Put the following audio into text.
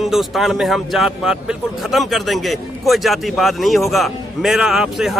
हिंदुस्तान में हम जात पात बिल्कुल खत्म कर देंगे, कोई जातिवाद नहीं होगा। मेरा आपसे।